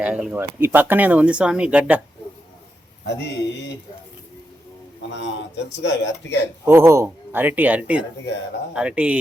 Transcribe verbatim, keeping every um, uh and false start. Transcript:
ఈ పక్కనే ఏదో ఉంది స్వామి గడ్డ. అది మన తెలుసుగా, అవి అరటికాయలు. ఓహో, అరటి అరటి. అరటికాయల. అరటి.